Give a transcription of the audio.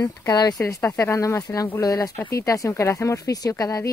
Cada vez se le está cerrando más el ángulo de las patitas y aunque le hacemos fisio cada día,